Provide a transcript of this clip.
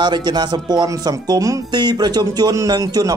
រចនាសម្ព័ន្ធសង្គម ទីប្រជុំជននិងជន